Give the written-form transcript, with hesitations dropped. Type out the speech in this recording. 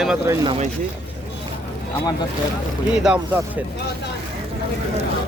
মাত্র নামাইছি। আমার কাছে। কি দাম চাচ্ছেন?